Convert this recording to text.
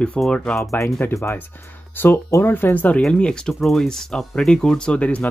Before buying the device. So overall friends, the Realme X2 Pro is pretty good. So there is